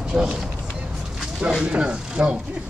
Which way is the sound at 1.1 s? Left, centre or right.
Centre.